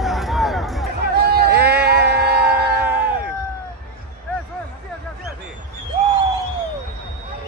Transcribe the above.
Eso es, así, así, así.